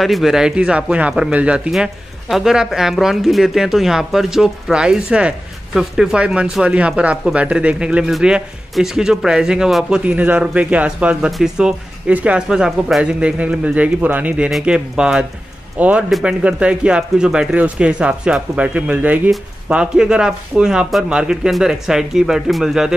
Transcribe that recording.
सारी वेराइटीज़ आपको यहाँ पर मिल जाती हैं। अगर आप एमरॉन की लेते हैं तो यहाँ पर जो प्राइस है 55 मंथ्स वाली यहाँ पर आपको बैटरी देखने के लिए मिल रही है। इसकी जो प्राइसिंग है वो आपको 3000 रुपये के आसपास, 3200 इसके आसपास आपको प्राइसिंग देखने के लिए मिल जाएगी पुरानी देने के बाद। और डिपेंड करता है कि आपकी जो बैटरी है उसके हिसाब से आपको बैटरी मिल जाएगी। बाकी अगर आपको यहाँ पर मार्केट के अंदर एक्साइड की बैटरी मिल जाती है।